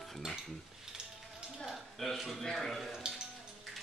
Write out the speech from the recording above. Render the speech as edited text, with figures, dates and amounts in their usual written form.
For nothing. That's what they got. Very good.